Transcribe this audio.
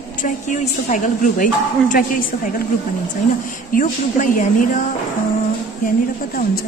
ट्र्याकियो इसोफाइगल groove है, ट्र्याकियो इसोफाइगल groove भनिन्छ, होइन? यो ग्रुभमा यहाँनिर कता हुन्छ?